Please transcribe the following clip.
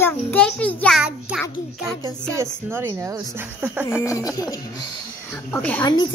Baby, yeah, I can see a snotty nose. Okay, I need.